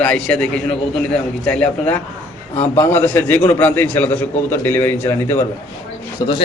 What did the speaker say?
আইসা দেখে শুনে কবুতর নিতে, এমনকি চাইলে আপনারা বাংলাদেশের যে কোনো প্রান্তে ইনশাল্লাহ দর্শক কবুতর ডেলিভারি ইনশাল্লাহ নিতে পারবেন। তো দর্শক।